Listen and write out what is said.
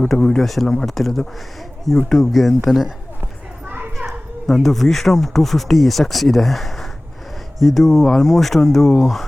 YouTube videos ಎಲ್ಲ ಮಾಡ್ತಿರೋದು ಯೂಟ್ಯೂಬ್ಗೆ ಅಂತಲೇ. ನಂದು ವಿಸ್ಟ್ರಾಮ್ 250 SX ಇದೆ. ಇದು ಆಲ್ಮೋಸ್ಟ್ ಒಂದು.